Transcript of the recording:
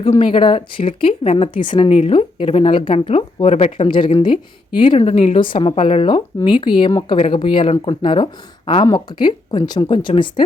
మీగడ చిలికి వెన్న తీసిన నీళ్లు 24 గంటలు ఊరబెట్టడం జరిగింది. ఈ రెండు నీళ్లు సమపాలల్లో మీకు ఏ మొక్క విరగబుయ్యాలనుకుంటున్నారో ఆ మొక్కకి కొంచెం కొంచెం ఇస్తే.